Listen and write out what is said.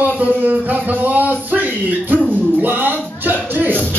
バトル、勝ったのは3、2、1、ジャッジ。